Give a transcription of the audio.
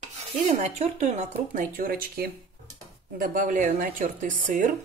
или натертую на крупной терочке. Добавляю натертый сыр.